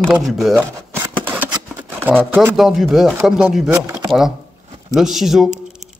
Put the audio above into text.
Dans du beurre. Voilà, comme dans du beurre, comme dans du beurre. Voilà. Le ciseau.